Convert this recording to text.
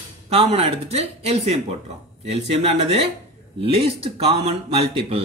காமனா எடுத்துட்டு எல்சிஎம் போட்டுறோம். எல்சிஎம்னா என்னது? Least common multiple.